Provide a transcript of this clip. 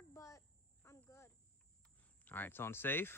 But I'm good. All right, it's on safe.